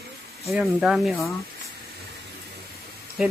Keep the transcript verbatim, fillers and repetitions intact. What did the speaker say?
Ayun, ang dami oh.